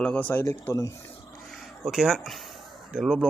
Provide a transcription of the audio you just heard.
แล้วก็ไซส์เล็กตัวหนึ่ง โอเคฮะ เดี๋ยวรวบรวม